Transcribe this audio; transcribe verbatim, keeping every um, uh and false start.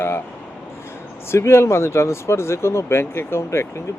CBL money transfer যে কোনো bank অ্যাকাউন্টে এক রিঙ্গিত।